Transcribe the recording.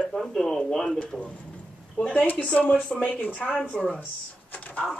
I'm doing wonderful. Well, thank you so much for making time for us. I'm